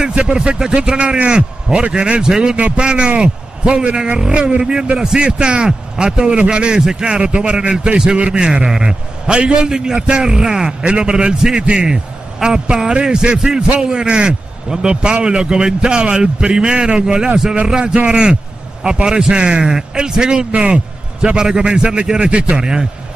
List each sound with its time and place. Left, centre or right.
0.1 s speech: right
2.5 s a man's voice: right
2.8 s speech: right
10.8 s a man's voice: right